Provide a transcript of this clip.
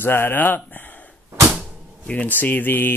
That up. You can see the